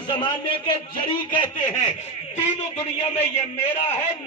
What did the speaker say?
जमाने के जरी कहते हैं, तीनों दुनिया में ये मेरा है।